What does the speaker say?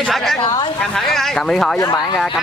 Cầm điện thoại giùm bạn ra.